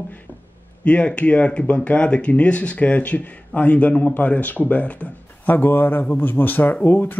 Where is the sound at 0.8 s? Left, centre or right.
Centre.